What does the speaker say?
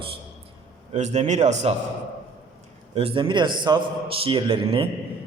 Özdemir Asaf. Özdemir Asaf şiirlerini.